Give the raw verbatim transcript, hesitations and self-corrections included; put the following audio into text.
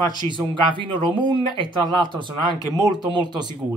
Ci sono fino Romun e tra l'altro sono anche molto molto sicuri.